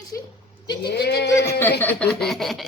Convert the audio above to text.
Yeah.